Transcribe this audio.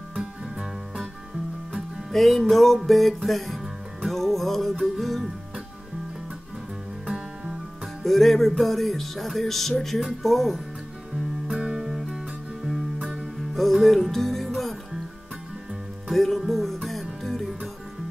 Ain't no big thing, no hullabaloo. But everybody's out there searching for a little doody-wop, little more of that doody-wop.